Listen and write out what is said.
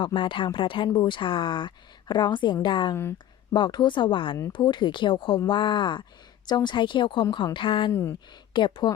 อกมาทางพระแท่นบูชา ร้องเสียงดัง บอกทูตสวรรค์ผู้ถือเคียวคมว่า จงใช้เคียวคมของท่าน เก็บพวง